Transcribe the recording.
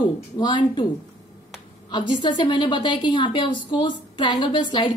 1 2। अब जिस तरह से मैंने बताया कि यहाँ पे उसको ट्रायंगल पे स्लाइड।